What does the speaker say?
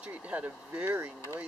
Street had a very noisy.